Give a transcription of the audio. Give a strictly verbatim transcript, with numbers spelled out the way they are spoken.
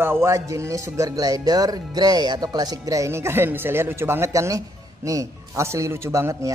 Bawa jenis sugar glider grey atau classic grey. Ini kalian bisa lihat lucu banget kan nih. Nih, asli lucu banget nih ya.